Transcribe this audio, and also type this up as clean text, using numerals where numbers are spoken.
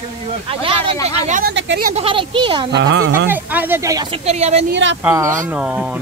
Allá donde querían dejar el Kia, en la casita que, desde allá se quería venir a pie. Ah, no.